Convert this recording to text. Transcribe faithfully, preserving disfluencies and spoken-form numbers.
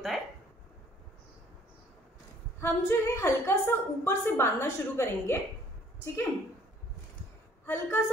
है। हम जो है हल्का सा ऊपर से बांधना शुरू करेंगे, ठीक है, हल्का सा।